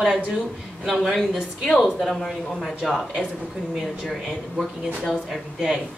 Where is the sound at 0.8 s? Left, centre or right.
Centre.